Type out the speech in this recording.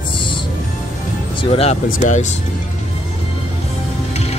See what happens, guys.